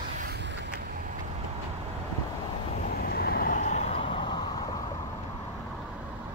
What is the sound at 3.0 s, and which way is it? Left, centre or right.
Vehicle, left.